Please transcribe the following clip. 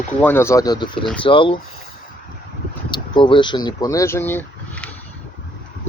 Блокування заднього диференціалу, повишені, понижені.